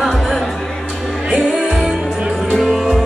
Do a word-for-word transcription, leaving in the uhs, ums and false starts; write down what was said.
In de kroeg.